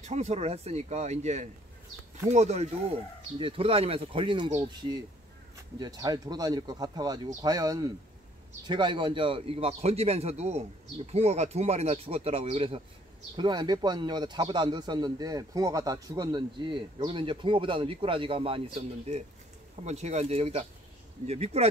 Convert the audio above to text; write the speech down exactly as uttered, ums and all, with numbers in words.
청소를 했으니까 이제 붕어들도 이제 돌아다니면서 걸리는 거 없이 이제 잘 돌아다닐 것 같아 가지고, 과연 제가 이거 이제 이거 막 건지면서도 붕어가 두 마리나 죽었더라고요. 그래서 그동안 몇 번 여기다 잡아다 넣었었는데 붕어가 다 죽었는지, 여기는 이제 붕어보다는 미꾸라지가 많이 있었는데 한번 제가 이제 여기다 이제 미꾸라지.